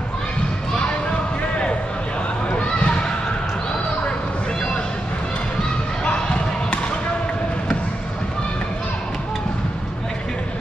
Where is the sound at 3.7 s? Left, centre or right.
Left.